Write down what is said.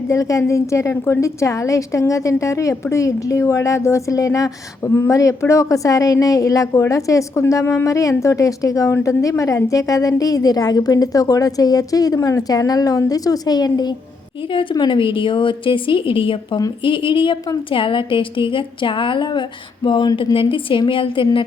పెద్దలకి అందించారనుకోండి, చాలా ఇష్టంగా తింటారు. ఎప్పుడు ఇడ్లీ, వడ, దోశలైనా మరి ఎప్పుడో ఒకసారైనా ఇలా కూడా చేసుకుందామా, మరి ఎంతో టేస్టీగా ఉంటుంది. మరి అంతేకాదండి, ఇది రాగిపిండితో కూడా చేయొచ్చు. ఇది మన ఛానల్లో ఉంది, చూసేయండి. ఈరోజు మన వీడియో వచ్చేసి ఇడియప్పం. ఈ ఇడియప్పం చాలా టేస్టీగా చాలా బాగుంటుందండి. సేమియాలు తిన్న.